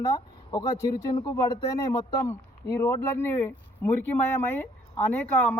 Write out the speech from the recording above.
ఒక చిరుచినుకు పడితేనే మొత్తం ఈ రోడ్లన్నీ మురికిమయమై అనేక.